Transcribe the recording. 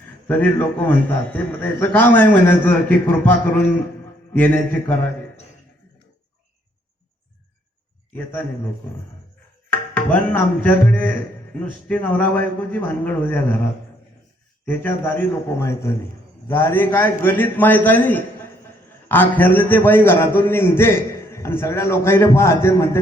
तरी लोक म्हणतात, ते त्याचं काम आहे म्हणायचं की कृपा करून येण्याची करावी. येता नाही लोक. पण आमच्याकडे नुसती नवरा बायकोची भानगड होत्या घरात, त्याच्या दारी लोक माहीत नाही, दारी काय गलीत माहीत नाही. अखेरले ते बाई घरातून निघते आणि सगळ्या लोकांना पाहते, म्हणते.